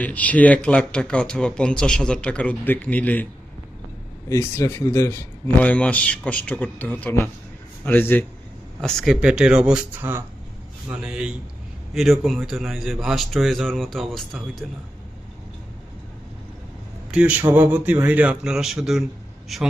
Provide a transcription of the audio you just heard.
সেই 1 লাখ টাকা অথবা 50,000 টাকার উদ্যোগ নিলে এই ইসরাফিলদের 9 মাস কষ্ট করতে হতো না। আর এই যে আজকে পেটের অবস্থা মানে এরকম হইতো না, এই যে ভাস্ট হয়ে যাওয়ার মতো অবস্থা হইতো না। প্রিয় সভাপতি ভাইরা, আপনারা শুধু।